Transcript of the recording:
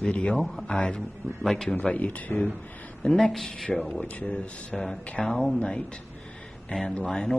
Video, I'd like to invite you to the next show, which is Cal Knight and Lionel.